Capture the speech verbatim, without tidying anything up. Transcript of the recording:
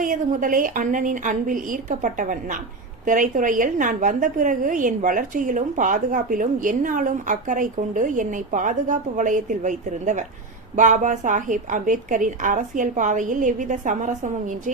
வயது முதலே அண்ணனின் அன்பில் ஈர்க்கப்பட்டவன் நான். திரைத்துறையில் நான் வந்த பிறகு என் வளர்ச்சியிலும் பாதுகாப்பிலும் என்னாலும் அக்கறை கொண்டு என்னை பாதுகாப்பு வளையத்தில் வைத்திருந்தவர். பாபா சாஹேப் அம்பேத்கரின் அரசியல் பாதையில் எவ்வித சமரசமும் இன்றி.